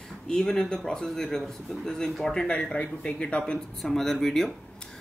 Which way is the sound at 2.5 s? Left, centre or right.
Left.